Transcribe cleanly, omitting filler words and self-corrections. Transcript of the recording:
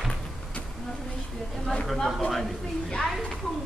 Dann können wir Verein nicht spielen.